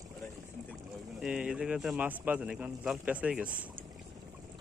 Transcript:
এই জায়গাতে মাছ বাজে না, কারণ জাল পেঁচাই গেছে।